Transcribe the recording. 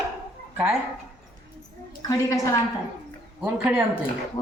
काय? खडी कशाला आणताय? कोण खडी आणतोय?